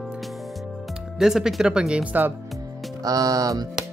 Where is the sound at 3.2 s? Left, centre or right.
Right.